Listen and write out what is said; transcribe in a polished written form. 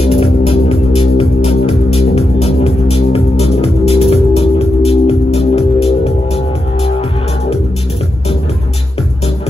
(no speech)